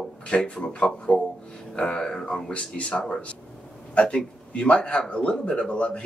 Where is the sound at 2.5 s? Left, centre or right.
Left.